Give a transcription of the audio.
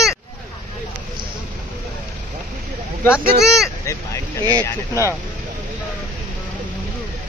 राखी जी। ए चुप ना।